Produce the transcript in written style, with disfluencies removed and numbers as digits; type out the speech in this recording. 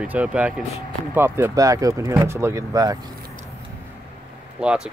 Tow package. You can pop the back open here, let you look at the back. Lots of